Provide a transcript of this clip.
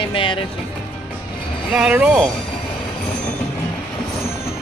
Ain't mad at you. Not at all.